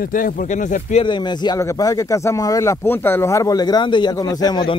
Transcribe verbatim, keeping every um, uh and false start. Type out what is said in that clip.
Ustedes, ¿por qué no se pierden? Y me decían, lo que pasa es que alcanzamos a ver las puntas de los árboles grandes y ya conocemos dónde.